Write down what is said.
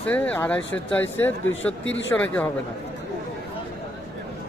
250 চাইছে, 230ও নাকি হবে না।